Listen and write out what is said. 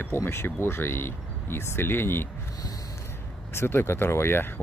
Помощи Божией и исцелений, святой которого я